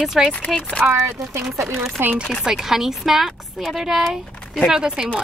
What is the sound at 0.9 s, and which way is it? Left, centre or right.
Speech, right.